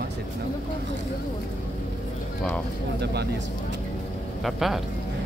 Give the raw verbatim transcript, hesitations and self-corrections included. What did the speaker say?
Wow. The body is That bad?